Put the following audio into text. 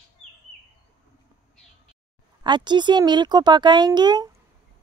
अच्छी से मिल्क को पकाएंगे।